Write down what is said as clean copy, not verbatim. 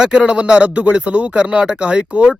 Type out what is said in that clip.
ಪ್ರಕರಣವನ್ನ ರದ್ದುಗೊಳಿಸಲು ಕರ್ನಾಟಕ ಹೈಕೋರ್ಟ್.